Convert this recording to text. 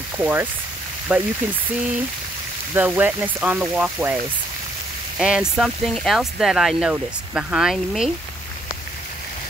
Of course, but you can see the wetness on the walkways. And something else that I noticed behind me.